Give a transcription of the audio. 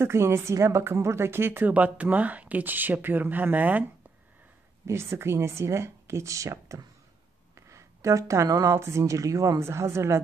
Sık iğnesiyle bakın buradaki tığ battıma geçiş yapıyorum hemen. Bir sık iğnesiyle geçiş yaptım. 4 tane 16 zincirli yuvamızı hazırladık.